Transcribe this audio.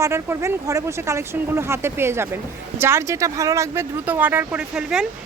Order করবেন, ঘরে বসে কালেকশনগুলো হাতে পেয়ে যাবেন। যার যেটা ভালো লাগবে দ্রুত অর্ডার করে ফেলবেন।